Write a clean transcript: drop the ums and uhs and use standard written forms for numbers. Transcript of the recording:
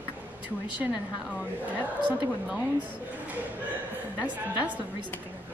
Tuition and how debt, something with loans. That's the recent thing.